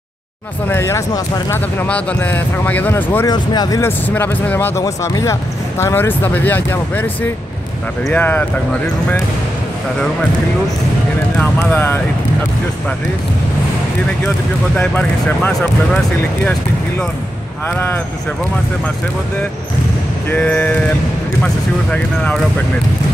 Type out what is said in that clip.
Στον Γεράσιμο Γασπαρινάτη από την ομάδα των Θρακομακεδόνες Warriors. Μια δήλωση σήμερα παίζει με την ομάδα των West Familia. Τα γνωρίζετε τα παιδιά και από πέρυσι. Τα παιδιά τα γνωρίζουμε, τα θεωρούμε φίλους. Είναι μια ομάδα από τις πιο συμπαθείς και είναι και ό,τι πιο κοντά υπάρχει σε εμάς από πλευράς ηλικίας και κιλών. Άρα τους σεβόμαστε, μας σέβονται και είμαστε σίγουροι θα γίνει ένα ωραίο παιχνίδι.